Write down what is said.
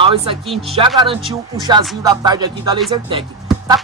Isso aqui a gente já garantiu o chazinho da tarde aqui da Lasertec. Tá?